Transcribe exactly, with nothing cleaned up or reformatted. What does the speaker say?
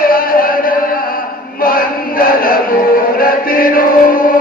मंगल मूर्तिनु।